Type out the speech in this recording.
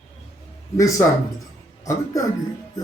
Miss ಆಗಿಬಿಡ್ತಾವೆ. ಅದಕ್ಕಾಗಿ.